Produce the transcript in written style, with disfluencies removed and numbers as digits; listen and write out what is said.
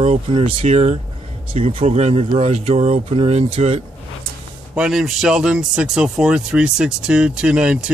Openers here, so you can program your garage door opener into it. My name's Sheldon, 604-362-292.